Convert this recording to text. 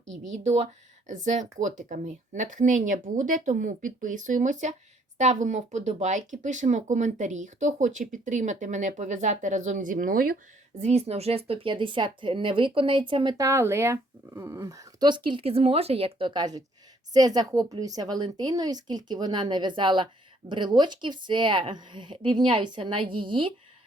І відео з котиками. Натхнення буде, тому підписуємося, ставимо вподобайки, пишемо коментарі. Хто хоче підтримати мене, пов'язати разом зі мною. Звісно, вже 150 не виконається мета, але хто скільки зможе, як то кажуть. Все захоплююся Валентиною, скільки вона нав'язала брелочків, все рівняюся на її.